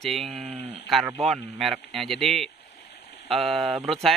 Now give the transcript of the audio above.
Karbon mereknya. Jadi menurut saya